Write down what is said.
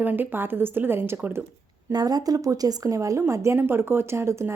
వంటి పాత దుస్తులు ధరించకూడదు. నవరాత్రులు పూజ చేసుకునే వాళ్ళు మధ్యాహ్నం పడుకోవచ్చా అడుగుతున్నారు.